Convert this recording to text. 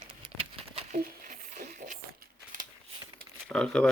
See this. Arkadaşlar.